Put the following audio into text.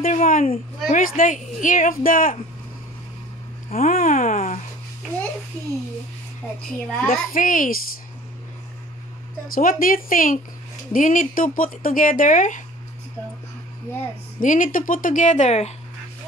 One. Where's the ear of the... Ah. Let's see. The face. So what do you think? Do you need to put it together? Yes. Do you need to put together?